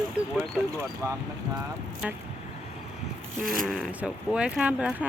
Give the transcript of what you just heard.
กล้วยสำรวจวังนะครับ เฉาก๊วยข้ามไปแล้วค่ะ